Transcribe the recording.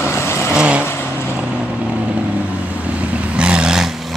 (no speech)